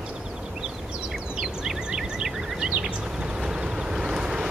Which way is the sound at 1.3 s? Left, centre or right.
Centre.